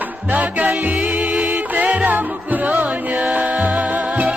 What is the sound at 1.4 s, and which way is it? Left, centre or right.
Music, right.